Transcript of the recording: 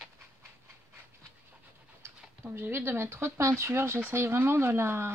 Donc j'évite de mettre trop de peinture, j'essaye vraiment de la